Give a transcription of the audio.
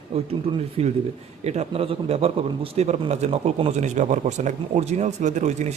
ওই টুনটুনির ফিল দিবে। এটা আপনারা যখন ব্যবহার করবেন বুঝতেই পারবেন না যে নকল কোনো জিনিস ব্যবহার করছেন, একদম অরিজিনাল ছেলেদের ওই জিনিস।